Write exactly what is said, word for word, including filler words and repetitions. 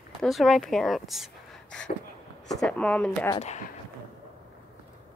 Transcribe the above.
Those are my parents. Stepmom and dad.